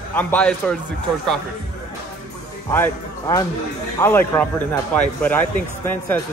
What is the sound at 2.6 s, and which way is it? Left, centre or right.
Speech, centre.